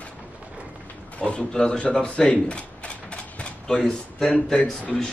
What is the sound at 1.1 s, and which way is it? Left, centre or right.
Speech, left.